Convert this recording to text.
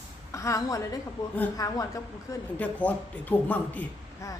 หางวดเลยเด้อค่ะปู่หางวดกับเมื่อคืน ตั้งแต่ขอแต่ถูกมั่งที่ ค่ะ